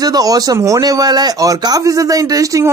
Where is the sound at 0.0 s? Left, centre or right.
Right.